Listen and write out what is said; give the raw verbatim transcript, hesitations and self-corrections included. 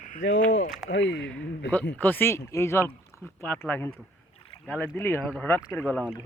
যে ও ওই কষি এই জল খুব পাতলা, কিন্তু গালে দিলি হঠাৎ করে গলা মধ্যে।